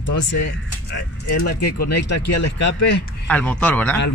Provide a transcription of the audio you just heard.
Entonces es la que conecta aquí al escape. Al motor, ¿verdad? Al